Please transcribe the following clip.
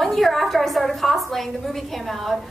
One year after I started cosplaying, the movie came out.